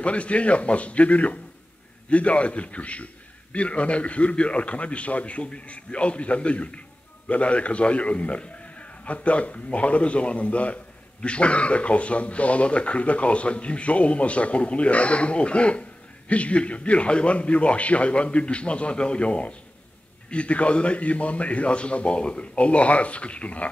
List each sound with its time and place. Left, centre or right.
0.0 s a man's voice: left